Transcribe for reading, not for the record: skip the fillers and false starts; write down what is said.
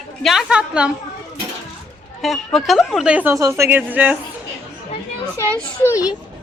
Gel tatlım. Heh, bakalım burada nasıl olsa gezeceğiz. Arkadaşlar şu.